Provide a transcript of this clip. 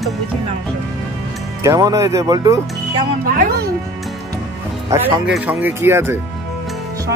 তো বুঝি না। কেমন হয়েছে বল্টু? কেমন? আর সঙ্গে সঙ্গে কি আছে?